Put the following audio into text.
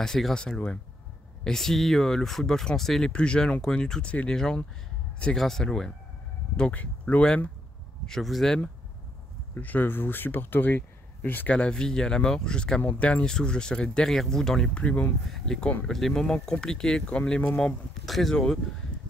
C'est grâce à l'OM. Et si le football français, les plus jeunes ont connu toutes ces légendes, c'est grâce à l'OM. Donc l'OM, je vous aime, je vous supporterai jusqu'à la vie et à la mort, jusqu'à mon dernier souffle, je serai derrière vous dans les moments compliqués comme les moments très heureux.